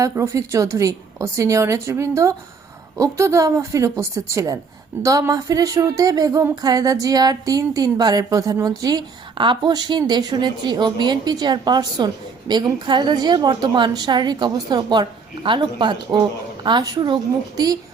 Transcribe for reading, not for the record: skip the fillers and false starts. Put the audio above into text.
রফিক চৌধুরী ও senior নেতৃবৃন্দ উক্ত দোয়া মাহফিল উপস্থিত ছিলেন। দোয়া মাহফিলের শুরুতে বেগম খালেদা জিয়ার তিনবারের প্রধানমন্ত্রী, আপোষহীন দেশনেত্রী ও বিএনপি চেয়ারপারসন বেগম খালেদা জিয়ার বর্তমান শারীরিক অবস্থার উপর আলোকপাত ও আশু রোগ মুক্তি।